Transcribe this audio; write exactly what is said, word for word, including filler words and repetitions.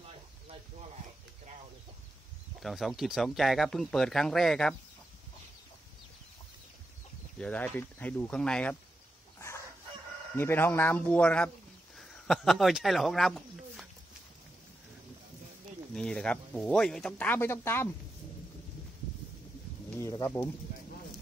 สองสองจิตสองใจครับเพิ่งเปิดครั้งแรกครับ เดี๋ยวจะให้ไปให้ดูข้างในครับ นี่เป็นห้องน้ำบัวนะครับ ไม่ใช่เหรอห้องน้ำ นี่แหละครับโอ้ยไม่ต้องตามไม่ต้องตาม นี่แหละครับผม